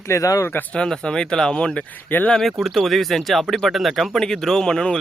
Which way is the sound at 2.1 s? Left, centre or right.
Left.